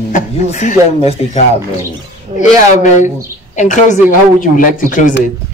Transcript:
You'll see them as they come, man. Yeah, man. In closing, how would you like to close it?